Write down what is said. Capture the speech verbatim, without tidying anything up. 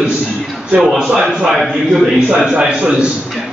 时，所以我算出来频就等于算出来瞬时。